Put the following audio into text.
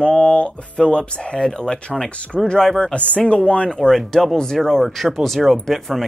Small Phillips head electronic screwdriver, a single one or a 00 or 000 bit from a